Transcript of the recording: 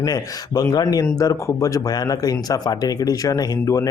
બંગાળની અંદર ખૂબ જ ભયાનક હિંસા ફાટી નીકળી છે અને હિન્દુઓને.